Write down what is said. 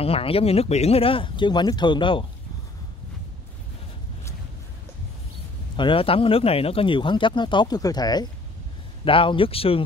Mặn giống như nước biển rồi đó, chứ không phải nước thường đâu. Thật ra tắm cái nước này nó có nhiều khoáng chất, nó tốt cho cơ thể, đau nhức xương.